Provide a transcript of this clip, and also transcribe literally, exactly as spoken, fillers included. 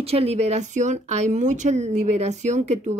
Mucha liberación, hay mucha liberación que tú